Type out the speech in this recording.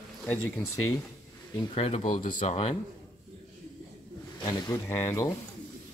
As you can see, incredible design and a good handle.